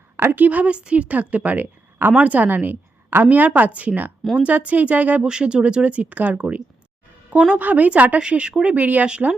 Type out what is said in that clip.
আর কিভাবে স্থির থাকতে পারে আমার জানা নেই। আমি আর পাচ্ছি না, মন যাচ্ছে এই জায়গায় বসে জোরে জোরে চিৎকার করি। কোনোভাবেই চাটা শেষ করে বেরিয়ে আসলাম।